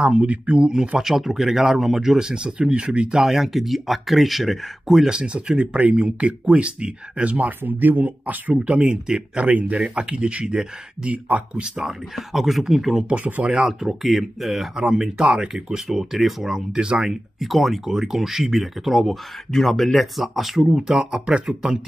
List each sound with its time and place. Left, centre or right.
0.0 s speech: right
0.7 s speech: centre
3.2 s speech: centre
5.1 s speech: centre; by 8.5 s right
8.5 s speech: right
9.5 s speech: right
9.8 s speech: centre
11.2 s speech: right
11.6 s speech: centre
13.1 s speech: right
13.6 s speech: centre